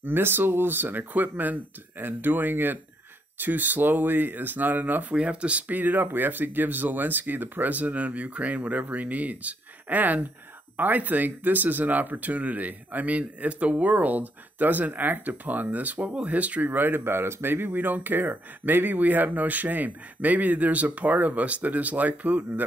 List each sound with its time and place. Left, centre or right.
0.0 s speech: right
5.1 s speech: right
16.6 s speech: right